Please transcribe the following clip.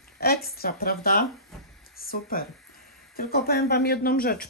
Ekstra, prawda? Super. Tylko powiem Wam jedną rzecz.